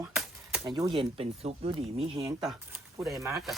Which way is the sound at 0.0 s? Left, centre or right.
Centre.